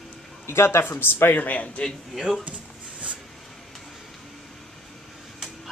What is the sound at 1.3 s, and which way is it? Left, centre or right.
Speech, left.